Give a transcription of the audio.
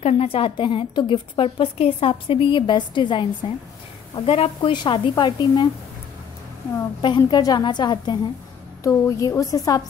करना चाहते हैं तो गिफ्ट पर्पस के हिसाब से भी ये बेस्ट डिज़ाइंस हैं। अगर आप कोई शादी पार्टी में पहनकर जाना चाहते हैं तो ये उस हिसाब।